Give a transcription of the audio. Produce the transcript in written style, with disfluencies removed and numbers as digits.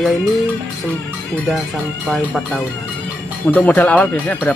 Ini udah sampai 4 tahunan. Untuk modal awal biasanya berapa?